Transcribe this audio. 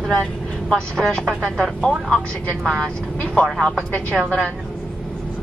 Must first put on their own oxygen mask before helping the children.